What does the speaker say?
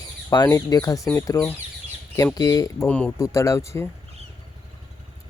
પાણી જ દેખાશે મિત્રો, કેમ કે બહુ મોટું તળાવ છે.